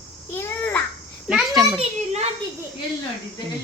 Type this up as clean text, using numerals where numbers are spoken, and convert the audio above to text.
ಇಲ್ಲ. Next time. ನೋಡಿದ್ದೆ. ಎಲ್ಲಿ ನೋಡಿದ್ದೆ?